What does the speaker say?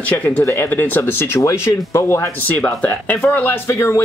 Check into the evidence of the situation, but we'll have to see about that. And for our last figure in wave